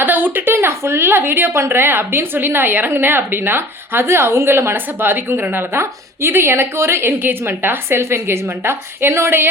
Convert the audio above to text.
அதை விட்டுட்டு நான் ஃபுல்லாக வீடியோ பண்ணுறேன் அப்படின்னு சொல்லி நான் இறங்குனேன் அப்படின்னா அது அவங்கள மனசை பாதிக்குங்கிறனால தான் இது எனக்கு ஒரு என்கேஜ்மெண்ட்டாக, செல்ஃப் என்கேஜ்மெண்ட்டாக என்னுடைய.